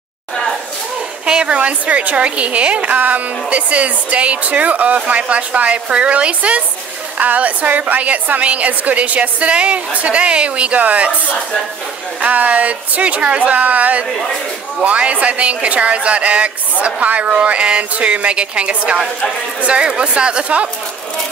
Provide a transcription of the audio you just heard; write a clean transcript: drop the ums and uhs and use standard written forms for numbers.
Hey everyone, Spirit Cherokee here. This is day 2 of my Flashfire pre-releases. Let's hope I get something as good as yesterday. Today we got two Charizard Ys, I think, a Charizard X, a Pyroar, and two Mega Kangaskhan. So we'll start at the top.